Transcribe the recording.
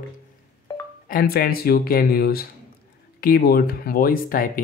And friends, you can use keyboard voice typing.